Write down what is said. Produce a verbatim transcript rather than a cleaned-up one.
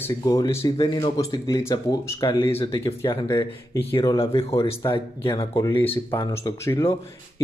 Συγκόλληση, δεν είναι όπως την κλίτσα που σκαλίζεται και φτιάχνεται η χειρολαβή χωριστά για να κολλήσει πάνω στο ξύλο.